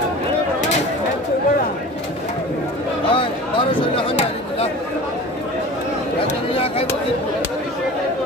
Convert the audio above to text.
1200।